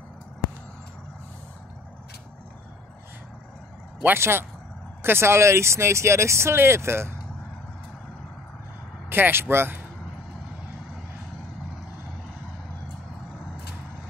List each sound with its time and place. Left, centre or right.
4.0 s speech: right
9.1 s speech: right